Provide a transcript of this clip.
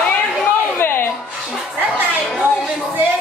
It's moving. That thing moving, sis.